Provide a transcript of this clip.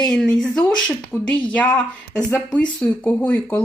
Зошит, куди я записую, кого і коли.